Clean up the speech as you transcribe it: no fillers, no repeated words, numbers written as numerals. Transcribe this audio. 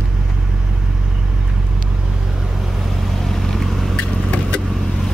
(no speech)